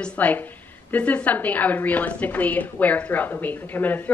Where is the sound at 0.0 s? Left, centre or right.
Centre.